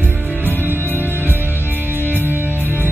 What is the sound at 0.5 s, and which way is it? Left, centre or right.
Music, right.